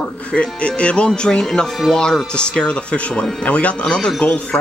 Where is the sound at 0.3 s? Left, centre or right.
Left.